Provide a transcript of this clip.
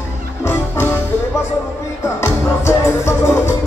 ¿Qué le pasa a Lupita? No sé. ¿Qué le pasa a Lupita?